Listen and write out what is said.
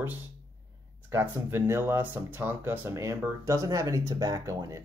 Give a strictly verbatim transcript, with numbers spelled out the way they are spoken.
It's got some vanilla, some tonka, some amber. Doesn't have any tobacco in it.